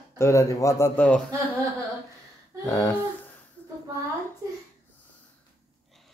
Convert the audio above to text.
Tuh udah dipoto tuh. Nah. Tetep aja.